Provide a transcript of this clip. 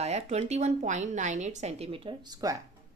आया 21.98 centimetre square.